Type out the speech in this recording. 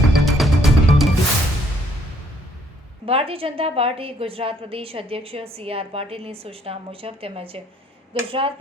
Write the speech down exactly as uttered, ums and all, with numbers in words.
Bharatiya Janata party Gujarat પ્રદેશ અધ્યક્ષ C R પાટીલની સૂચના મુજબ તેમજ ગુજરાત.